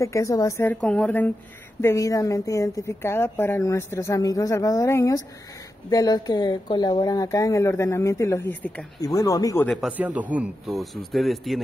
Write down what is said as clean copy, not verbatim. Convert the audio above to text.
Que eso va a ser con orden debidamente identificada para nuestros amigos salvadoreños de los que colaboran acá en el ordenamiento y logística. Y bueno, amigos de Paseando Juntos, ustedes tienen